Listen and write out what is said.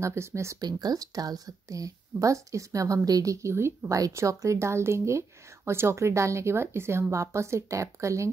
आप इसमें स्प्रिंकल्स डाल सकते हैं। बस इसमें अब हम रेडी की हुई वाइट चॉकलेट डाल देंगे और चॉकलेट डालने के बाद इसे हम वापस से टैप कर लेंगे।